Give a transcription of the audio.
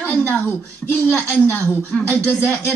إلا أنه الجزائر.